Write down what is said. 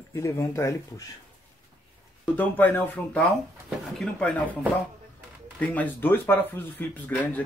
E levanta ela e puxa. Então o painel frontal, aqui no painel frontal tem mais dois parafusos Phillips grandes.